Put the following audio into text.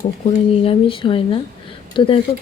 কখনো নিরামিষ হয় না। তো দেখো।